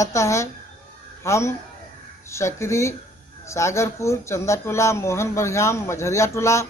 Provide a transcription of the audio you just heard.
जाता है। हम सकरी, सागरपुर, चंदा टोला, मोहन बरियाम, मझरिया टोला।